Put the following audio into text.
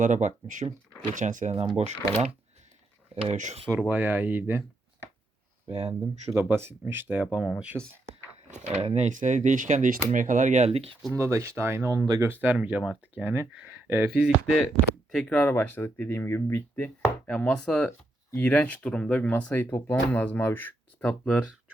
Bakmışım. Geçen seneden boş kalan. Şu soru bayağı iyiydi. Beğendim. Şu da basitmiş de yapamamışız. Neyse, değişken değiştirmeye kadar geldik. Bunda da işte aynı. Onu da göstermeyeceğim artık yani. Fizikte tekrara başladık, dediğim gibi bitti. Yani masa iğrenç durumda. Bir masayı toplamam lazım abi. Şu kitaplar.